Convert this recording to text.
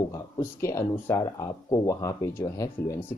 होगा उसके अनुसार आपको वहाँ पे जो है फ्लुएंसी।